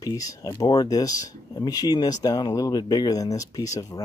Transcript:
Piece. I bored this. I machined this down a little bit bigger than this piece of